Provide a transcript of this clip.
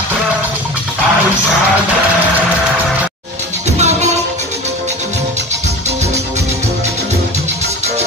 Àìsàn. Máa gbọ́.